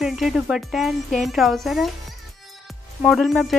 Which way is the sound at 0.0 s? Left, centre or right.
Centre.